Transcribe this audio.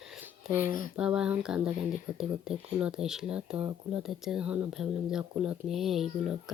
তো বাবা এখন কান্দাকান্দি করতে করতে কুলত আসলো। তো কুলত হচ্ছে যখন ভাবলাম যে কুলত নিয়ে এইগুলো।